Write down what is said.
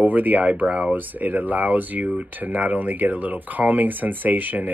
Over the eyebrows. It allows you to not only get a little calming sensation,